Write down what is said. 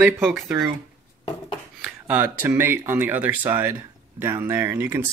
They poke through to mate on the other side down there, and you can